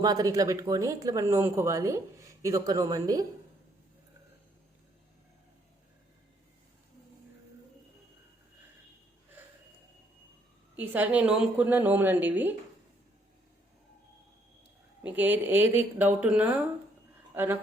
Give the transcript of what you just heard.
గోమాతని ఇట్లా పెట్టుకొని ఇట్లా మనం నోముకోవాలి. ఇది ఒక్క నోమండి. ఈసారి నేను నోముకున్న నోములండి ఇవి. మీకు ఏది డౌట్ ఉన్నా నాకు.